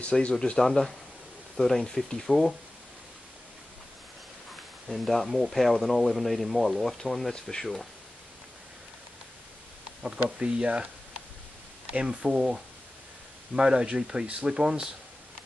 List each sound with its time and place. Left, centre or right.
0.2 s speech: left
0.7 s speech: centre
4.8 s speech: centre
10.0 s speech: right
11.9 s speech: right
12.2 s speech: centre